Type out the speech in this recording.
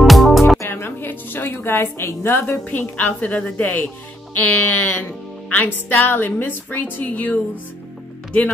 Family, I'm here to show you guys another pink outfit of the day, and I'm styling Miss Free to Use denim.